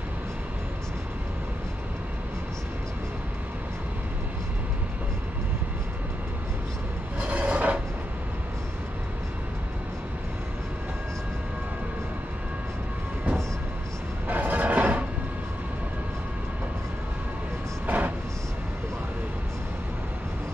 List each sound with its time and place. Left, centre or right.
7.2 s rub: right
14.2 s music: right
17.8 s vehicle: right